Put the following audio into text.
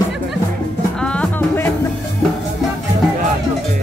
Ah, bueno.